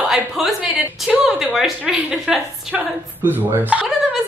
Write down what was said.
I postmated two of the worst rated restaurants. Who's worse? One of them is